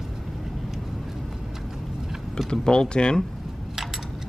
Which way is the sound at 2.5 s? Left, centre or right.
Centre.